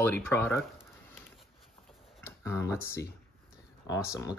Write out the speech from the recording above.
Quality product. Let's see. Awesome. Look.